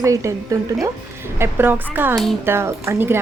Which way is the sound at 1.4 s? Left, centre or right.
Right.